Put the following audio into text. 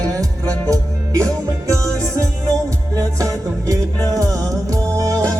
กระตกเดี๋ยวมันเกิดสนุกแล้วเธอต้องยืนหน้างอ